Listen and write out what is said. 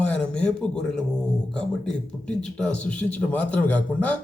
ఆయన మేపు గొర్రెలము. కాబట్టి పుట్టించుట, సృష్టించుట మాత్రమే కాకుండా.